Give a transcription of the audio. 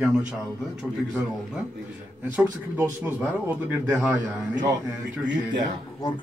Piyano çaldı. Çok da güzel oldu. Ne güzel. Çok sıkı bir dostumuz var. O da bir deha yani. Çok büyük, Türkiye'de. Deha. Korku.